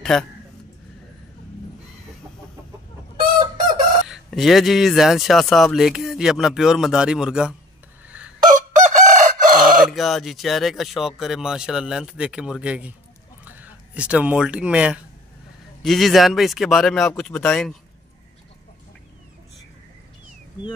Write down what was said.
है। ये जी जैन शाह साहब लेके आए जी अपना प्योर मदारी मुर्गा। आप इनका जी चेहरे का शौक करें, माशाल्लाह लेंथ देखे मुर्गे की, इस टाइम मोल्टिंग में है। जी जी जैन भाई, इसके बारे में आप कुछ बताएं। ये।